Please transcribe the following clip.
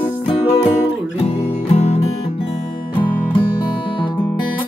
Slowly.